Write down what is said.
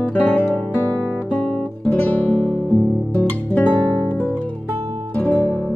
(no speech)